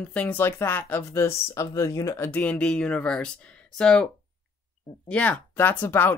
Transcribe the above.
Things like that of the D&D universe. So, yeah, that's about